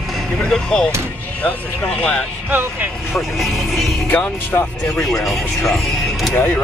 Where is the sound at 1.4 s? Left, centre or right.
Left.